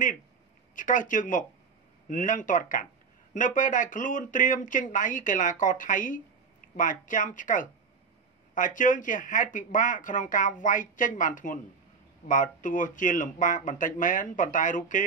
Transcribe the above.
នីតឆ្កឹះជើងមុខនិងទាត់កាត់។ នៅពេលដែលខ្លួនត្រៀមចេញដៃ កីឡាករថៃបាទចាំឆ្កឹះជើង ជាហេតុពិបាកក្នុងការវាយចេញបានធ្ងន់។ បើទោះជាលំបាកបន្តិចមែន ប៉ុន្តែរូបគេ